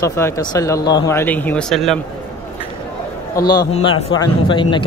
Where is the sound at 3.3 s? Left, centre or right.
Centre.